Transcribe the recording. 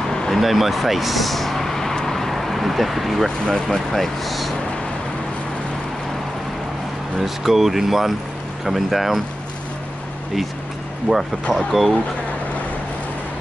They know my face. They definitely recognise my face. There's a golden one coming down. He's worth a pot of gold.